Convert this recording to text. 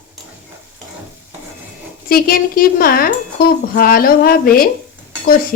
Chicken কিমা খুব ভালোভাবে কষিয়ে।